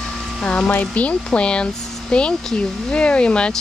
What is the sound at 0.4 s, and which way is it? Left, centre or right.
Speech, left.